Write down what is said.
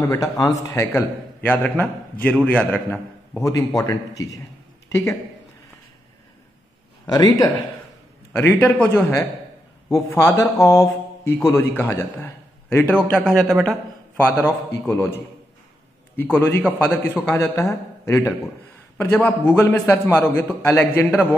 है बेटा? अर्नस्ट हैकल। याद रखना, जरूर याद रखना, बहुत इंपॉर्टेंट चीज है, ठीक है। रीटर को जो है वो father of ecology कहा जाता है। रीटर को क्या कहा जाता है बेटा? Father of ecology. Ecology का फादर किसको कहा जाता है? रीटर को। पर जब आप गूगल में सर्च मारोगे तो अलेक्जेंडर।